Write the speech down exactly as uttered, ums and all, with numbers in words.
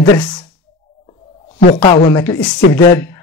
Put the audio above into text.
درس مقاومة الاستبداد.